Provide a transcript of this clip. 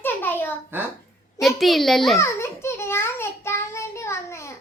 നെറ്റിയില്ലല്ലേ? ഞാൻ നെറ്റാൻ വേണ്ടി വന്നേ.